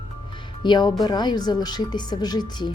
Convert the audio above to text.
Я обираю залишитися в житті.